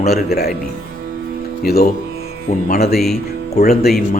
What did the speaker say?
உணர்கிறாய் நீ. இதோ உன் மனதை குழந்தையின்.